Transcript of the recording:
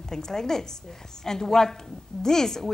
Things like this. Yes. And what this